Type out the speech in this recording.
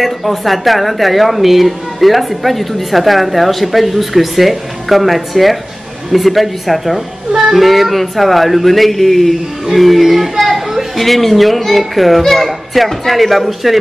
Être en satin à l'intérieur, mais là c'est pas du tout du satin à l'intérieur. Je sais pas du tout ce que c'est comme matière, mais c'est pas du satin. Mais bon, ça va, le bonnet il est mignon, donc voilà. Tiens, tiens les babouches, tiens les.